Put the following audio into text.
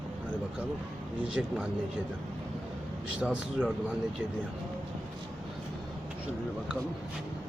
Hadi bakalım. Yiyecek mi anne kedi? İştahsız gördüm anne kediyi. Şöyle bir bakalım.